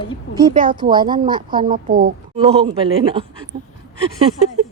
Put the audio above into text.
พี่ไปเอาถั่วนั่นมาพันมาปลูกโล่งไปเลยเนาะ